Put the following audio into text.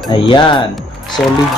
Ayan. So,